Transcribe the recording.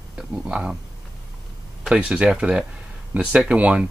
places after that. And the second one